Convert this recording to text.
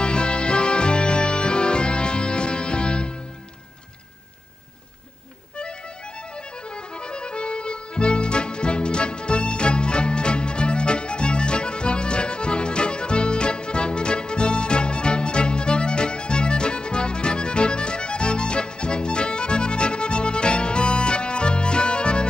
(no speech)